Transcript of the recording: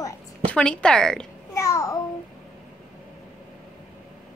23rd. No.